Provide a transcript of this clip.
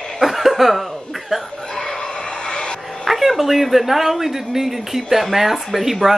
Oh, God. I can't believe that not only did Negan keep that mask, but he brought